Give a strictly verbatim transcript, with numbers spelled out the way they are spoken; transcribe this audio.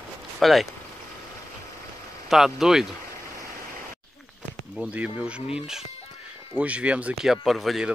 Olha aí. Tá doido. Bom dia, meus meninos. Hoje viemos aqui à Parvalheira.